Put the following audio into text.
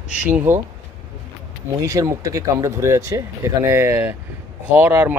সিংহ মহিষের মুখটাকে কামড়ে ধরে আছে। এখানে খড় আর।